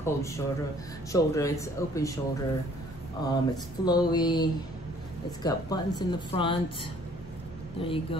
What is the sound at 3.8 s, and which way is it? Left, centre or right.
Speech, centre.